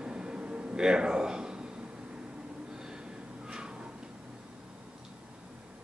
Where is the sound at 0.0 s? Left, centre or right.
Right.